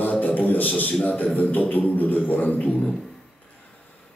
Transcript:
Poi assassinata il 28 luglio del 41.